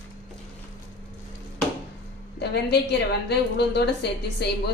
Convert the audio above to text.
இந்த வெந்தயக்கீரை வந்து உளுந்தோடு சேர்த்து செய்யும்போது